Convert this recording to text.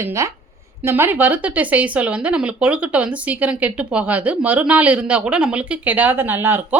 இந்த மாதிரி வறுத்துட்டு செய்ய சொல்ல வந்து நம்மளுக்கு கொழுக்கட்டை வந்து சீக்கிரம் கெட்டு போகாது. மறுநாள் இருந்தால் கூட நம்மளுக்கு கெடாத நல்லாயிருக்கும்.